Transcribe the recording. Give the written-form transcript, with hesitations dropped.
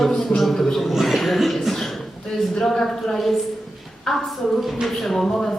W stworzeniu tego dokumentu. To jest droga, która jest absolutnie przełomowa.